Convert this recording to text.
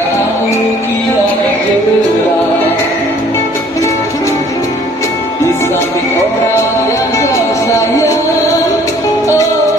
Kamu kian cerah di samping orang yang kau sayang. Oh.